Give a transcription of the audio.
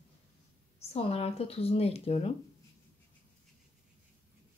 Son olarak da tuzunu ekliyorum.